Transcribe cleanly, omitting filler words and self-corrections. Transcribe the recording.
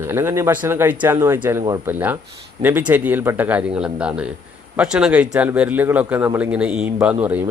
അല്ലെങ്കിൽ ഭക്ഷണം കഴിച്ചാലെന്ന് വായിച്ചാലും കുഴപ്പമില്ല. നബിചര്യയിൽപ്പെട്ട കാര്യങ്ങൾ എന്താണ്? ഭക്ഷണം കഴിച്ചാൽ വിരലുകളൊക്കെ നമ്മളിങ്ങനെ ഈമ്പാന്ന് പറയും.